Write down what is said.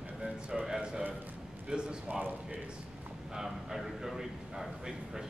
And then so as a business model case, I would go read Clayton Christensen.